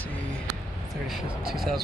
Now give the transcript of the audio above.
See, 35th, 2000.